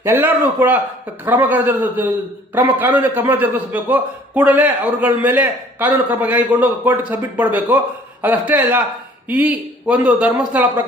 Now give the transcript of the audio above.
ಎಲ್ಲರನ್ನೂ ಕೂಡ ಕಾನೂನು ಕ್ರಮ ಜರುಗಿಸಬೇಕು. ಕೂಡಲೇ ಅವರುಗಳ ಮೇಲೆ ಕಾನೂನು ಕ್ರಮ ಕೈಗೊಂಡು ಕೋರ್ಟ್ಗೆ ಸಬ್ಮಿಟ್ ಮಾಡಬೇಕು. ಅದಷ್ಟೇ ಅಲ್ಲ, ಈ ಒಂದು ಧರ್ಮಸ್ಥಳ.